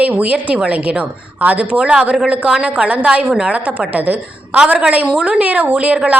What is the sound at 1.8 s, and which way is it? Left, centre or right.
A woman's voice, right.